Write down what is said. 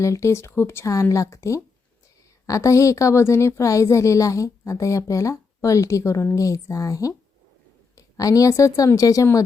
Test खूप छान लागते. आता हे एका बाजूने फ्राय झालेलं आहे. आता हे आपल्याला पलटी करून घ्यायचं आहे आणि असं चमच्याच्या.